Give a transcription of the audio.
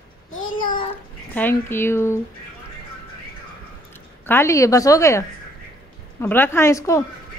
Thank you. खा लिए, बस हो गया, अब रखा है इसको।